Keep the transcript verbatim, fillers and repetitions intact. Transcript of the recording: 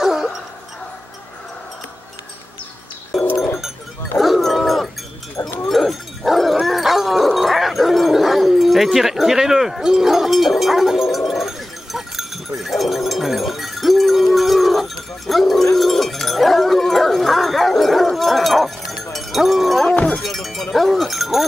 Et tirez, tirez-le.